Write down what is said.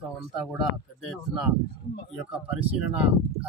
అంతా కూడా పెద్ద ఎత్తున ఈ యొక్క పరిశీలన.